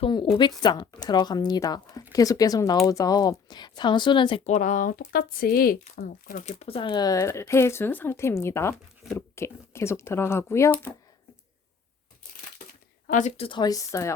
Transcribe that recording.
총 500장 들어갑니다. 계속 계속 나오죠. 장수는 제 거랑 똑같이 그렇게 포장을 해준 상태입니다. 이렇게 계속 들어가고요. 아직도 더 있어요.